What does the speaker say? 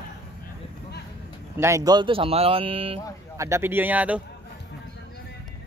Naik gol tuh sama lawan ada videonya tuh.